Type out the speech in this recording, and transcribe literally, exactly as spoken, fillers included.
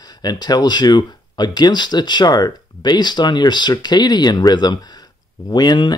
and tells you against a chart based on your circadian rhythm when